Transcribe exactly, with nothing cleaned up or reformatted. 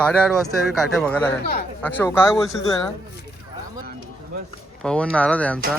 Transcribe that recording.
साडेआठ वाजता यावेळी काठ्या बघायला लागेल. अक्षय, काय बोलशील तू आहे ना? पवन नाराज आहे आमचा.